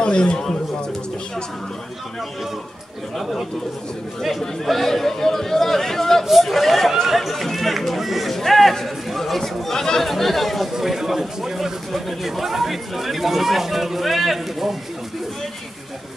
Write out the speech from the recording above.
Kurva.